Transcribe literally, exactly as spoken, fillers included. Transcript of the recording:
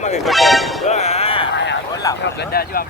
ગધા જો.